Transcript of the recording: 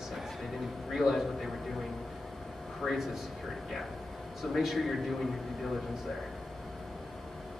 Sense. They didn't realize what they were doing creates a security gap. So make sure you're doing your due diligence there.